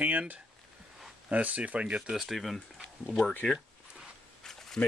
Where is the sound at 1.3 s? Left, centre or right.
Right.